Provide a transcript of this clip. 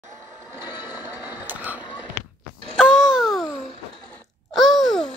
Oh! Oh!